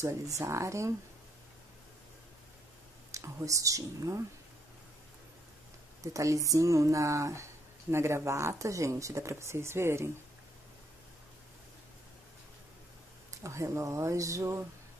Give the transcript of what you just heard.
Visualizarem o rostinho. Detalhezinho na gravata, gente, dá pra vocês verem. O relógio.